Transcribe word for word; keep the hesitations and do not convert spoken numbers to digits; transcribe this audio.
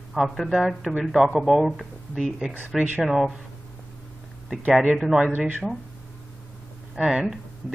After that, we'll talk about the expression of the carrier to noise ratio and